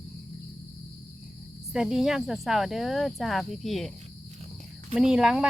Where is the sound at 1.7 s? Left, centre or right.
Centre.